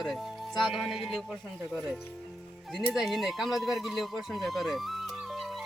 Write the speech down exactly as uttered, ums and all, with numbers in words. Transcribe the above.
চা দোকানে গেলেও প্রশংসা করে, যিনি যাই হিনে কামলা দিবার গেলেও প্রশংসা করে।